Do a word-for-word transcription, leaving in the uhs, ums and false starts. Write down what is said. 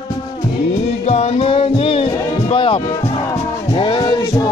Iganenyi imba yapo.